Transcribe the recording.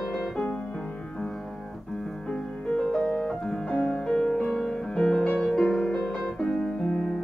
(no speech)